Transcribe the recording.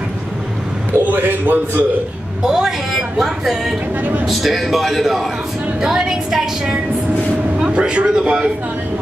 All ahead 1/3. All ahead 1/3. Stand by to dive. Diving stations. Pressure in the boat.